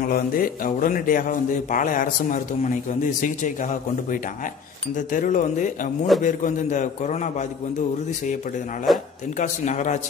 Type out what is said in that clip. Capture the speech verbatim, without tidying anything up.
வந்து உடனடியாக வந்து பாளை அரசு மருத்துவமனைக்கு வந்து சிகிச்சைக்காக கொண்டு போயிட்டாங்க. இந்த தெருவில் வந்து மூணு பேருக்கு வந்து இந்த கொரோனா பாதிப்பு வந்து உறுதி செய்யப்பட்டதுனால தென்காசி நகராட்சி.